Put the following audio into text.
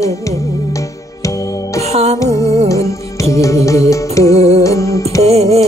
밤은 깊은데.